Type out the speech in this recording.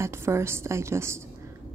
At first, I just